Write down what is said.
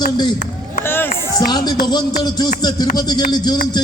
అండి. సార్ని భగవంతుడు చూస్తే తిరుపతికి వెళ్ళి జీవనం.